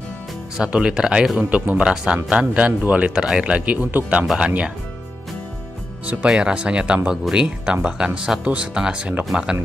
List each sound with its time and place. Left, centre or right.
0.7 s speech: centre
1.5 s speech: right
6.0 s speech: centre